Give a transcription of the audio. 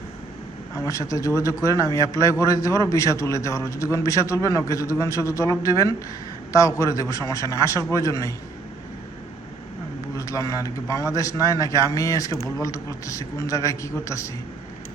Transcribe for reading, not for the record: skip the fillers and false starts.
আমার সাথে যোগাযোগ করেন, আমি অ্যাপ্লাই করে দিতে পারবো, ভিসা তুলে দিতে পারবো। যদি কোন ভিসা তুলবেন ওকে, যদি কোন শুধু তলব দিবেন তাও করে দেবো, সমস্যা নেই, আসার প্রয়োজন নেই। বুঝলাম না আর কি, বাংলাদেশ নাই নাকি আমি আজকে ভুলভাল তো করতেছি, কোন জায়গায় কি করতেছি।